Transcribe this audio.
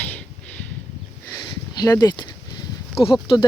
Глядить, кого б то.